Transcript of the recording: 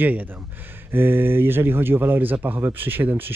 Dzieje tam. Jeżeli chodzi o walory zapachowe przy 7, przy